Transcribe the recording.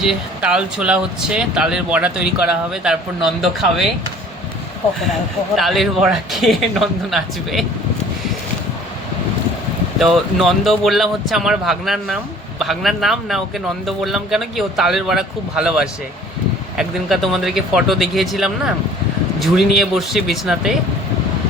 যে তাল ছোলা হচ্ছে, তালের বড়া তৈরি করা হবে, তারপর নন্দ খাবে। তালের বড়া খেয়ে নন্দ নাচবে। তো নন্দ বললাম হচ্ছে আমার ভাগনার নাম, ভাগনার নাম না, ওকে নন্দ বললাম কেন কি ও তালের বড়া খুব ভালোবাসে। একদিনকার তোমাদেরকে ফটো দেখিয়েছিলাম না, ঝুড়ি নিয়ে বসছে বিছনাতে।